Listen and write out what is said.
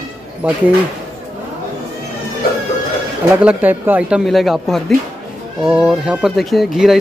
बाकी अलग अलग टाइप का आइटम मिलेगा आपको हर दिन। और यहाँ पर देखिए घी राइस।